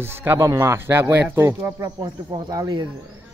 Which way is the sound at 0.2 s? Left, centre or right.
Right.